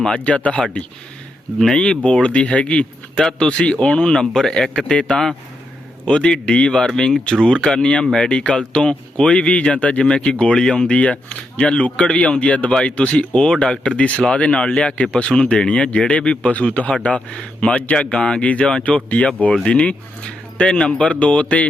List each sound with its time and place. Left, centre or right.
0.0 s speech: left
1.7 s speech: centre